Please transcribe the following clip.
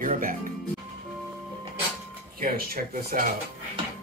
Be right back. You guys, check this out.